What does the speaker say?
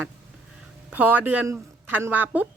พอเดือนธันวาปุ๊บ